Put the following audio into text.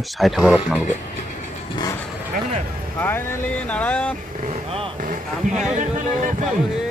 চাই থাকক আপোনালোকে। ফাইনেলি নাৰায়ণ, আমি আহি গ'লো, পালোহি।